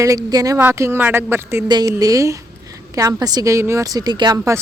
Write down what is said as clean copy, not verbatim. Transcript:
ಬೆಳಿಗ್ಗೆನೆ ವಾಕಿಂಗ್ ಮಾಡಕ್ಕೆ ಬರ್ತಿದ್ದೆ ಇಲ್ಲಿ ಕ್ಯಾಂಪಸ್ಸಿಗೆ, ಯೂನಿವರ್ಸಿಟಿ ಕ್ಯಾಂಪಸ್.